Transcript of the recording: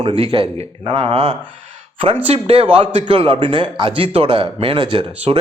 ஒன்று லீக் ஆயிருக்கு. என்னன்னா, ஃப்ரெண்ட்ஷிப் டே வாழ்த்துக்கள் அப்படின்னு அஜித்தோட மேனேஜர்.